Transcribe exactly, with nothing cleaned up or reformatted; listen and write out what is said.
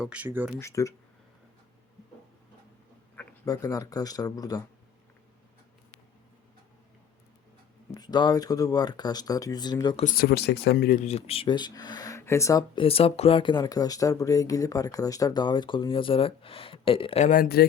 Çok kişi görmüştür. Bakın arkadaşlar, burada. Davet kodu bu arkadaşlar. yüz yirmi dokuz sıfır seksen bir yedi yüz yetmiş beş. Hesap hesap kurarken arkadaşlar buraya gelip arkadaşlar davet kodunu yazarak e, hemen direkt.